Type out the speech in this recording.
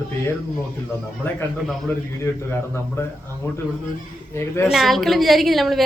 പേരൊന്നും നോക്കില്ല, നമ്മളെ കണ്ട് നമ്മളൊരു വീഡിയോ ഇട്ടു. കാരണം നമ്മുടെ അങ്ങോട്ട് ഇവിടുന്ന് ഒരു ഏകദേശം ആൾക്കാർ വിചാരിക്കുന്നില്ല നമ്മൾ.